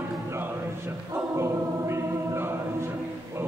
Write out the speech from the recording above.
Elijah, oh Elijah.